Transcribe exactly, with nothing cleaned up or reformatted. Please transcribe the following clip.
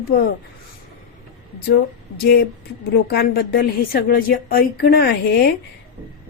जो जे लोकांबद्दल हे सगळं जे ऐकणं आहे.